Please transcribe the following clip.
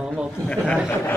Want